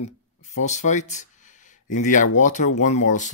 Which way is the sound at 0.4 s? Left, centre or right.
Centre.